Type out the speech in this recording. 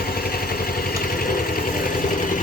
(no speech)